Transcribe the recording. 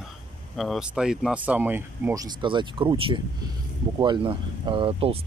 Стоит на самой, можно сказать, круче, буквально толстой.